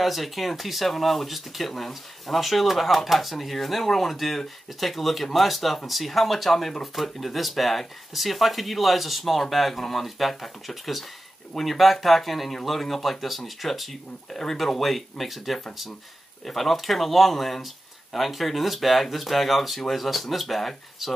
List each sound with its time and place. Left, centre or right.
0.0 s speech: centre
14.3 s speech: centre
14.8 s speech: centre